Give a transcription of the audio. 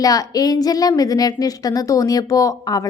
ഏഞ്ചലിനെ മിഥുനേട്ടന് ഇഷ്ടമെന്ന് തോന്നിയപ്പോ അവൾ.